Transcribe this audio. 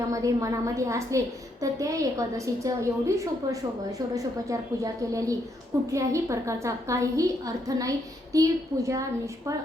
मनामध्ये असले तर त्या एकादशीचं एवढी षोडशोपचार पूजा केलेली कुठल्याही प्रकारचा काहीही अर्थ नाही, ती पूजा निष्फळ.